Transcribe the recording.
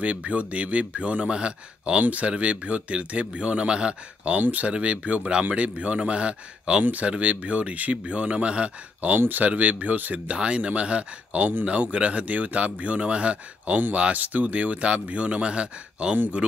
सर्वेभ्यो देवेभ्यो नमः। ॐ सर्वेभ्यो तीर्थेभ्यो नमः। ॐ सर्वेभ्यो ब्राह्मणेभ्यो नमः। ॐ सर्वेभ्यो ऋषिभ्यो नमः। ॐ सर्वेभ्यो सिद्धाय नमः। ॐ नवग्रह देवताभ्यो नमः। ॐ वास्तु देवताभ्यो नमः। ॐ गुरु।